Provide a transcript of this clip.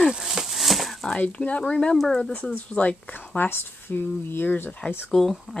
I do not remember. This is like last few years of high school.